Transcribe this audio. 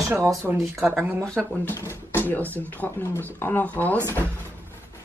Wäsche rausholen, die ich gerade angemacht habe, und die aus dem Trockner muss auch noch raus.